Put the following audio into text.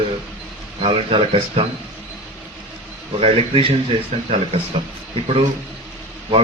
కావాలంటే చాలా కష్టం, ఒక ఎలక్ట్రీషియన్ చేస్తే చాలా కష్టం. ఇప్పుడు.